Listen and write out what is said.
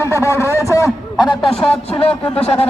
বল রয়েছে, অনেকটা শর্ট ছিল কিন্তু সেখানে।